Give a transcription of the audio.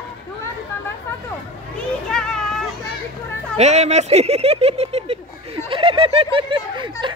2 ditambah 1. 3. 3 dikurang Messi.